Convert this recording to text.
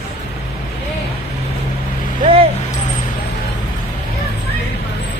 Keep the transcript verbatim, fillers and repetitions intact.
Hey!